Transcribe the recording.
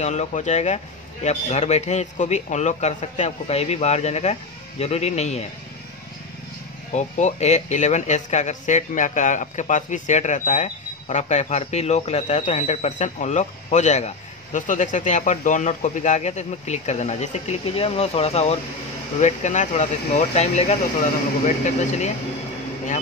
Unlock हो जाएगा। ये आप घर बैठे हैं इसको भी अनलॉक कर सकते हैं, आपको कहीं भी बाहर जाने का ज़रूरी नहीं है। Oppo A11s का अगर सेट में आपके पास भी सेट रहता है और आपका FRP lock रहता है तो 100% अनलॉक हो जाएगा। दोस्तों देख सकते हैं यहाँ पर डाउनलोड कॉपी का आ गया, तो इसमें क्लिक कर देना। जैसे क्लिक कीजिएगा हम लोग थोड़ा सा और वेट करना है, थोड़ा सा इसमें और टाइम लेगा, तो थोड़ा सा हम लोग को वेट करते चलिए। तो यहाँ।